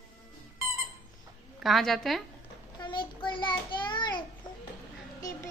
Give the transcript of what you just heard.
कहाँ जाते हैं? हम स्कूल जाते हैं और।